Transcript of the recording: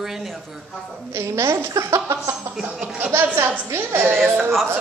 And ever. Amen. That sounds good. It's an awesome.